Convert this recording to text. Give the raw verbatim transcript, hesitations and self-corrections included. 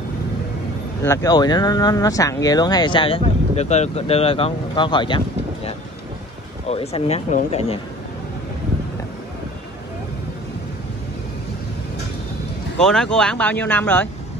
Là cái ổi nó nó nó, nó sẵn về luôn hay là sao chứ? Được rồi, được rồi con con khỏi chấm. Dạ. Ổi xanh ngắt luôn cả nhà. Cô nói cô bán bao nhiêu năm rồi?